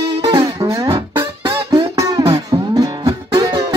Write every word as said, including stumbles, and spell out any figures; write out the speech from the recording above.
(no speech)